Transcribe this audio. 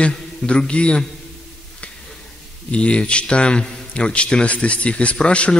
Другие. И читаем 14 стих. «И спрашивали